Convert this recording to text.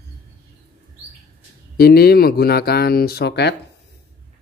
Ini menggunakan soket.